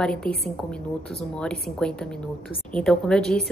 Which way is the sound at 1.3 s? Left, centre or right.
Centre.